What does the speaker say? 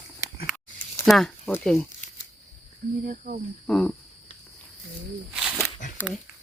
น่ะพูดถึง ไม่ได้เข้ามา อืม สวย